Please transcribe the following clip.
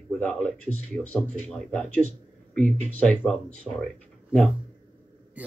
without electricity or something like that. Just be safe rather than sorry. Now,